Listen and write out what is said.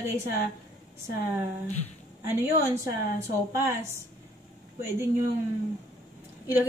Sa ano yon, sa sopas. Pwede nyong ilagay.